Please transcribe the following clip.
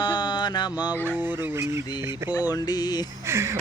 మా ఊరు ఉంది పోండి.